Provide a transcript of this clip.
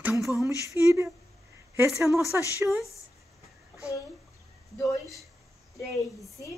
Então vamos, filha. Essa é a nossa chance. 1, 2, 3 e...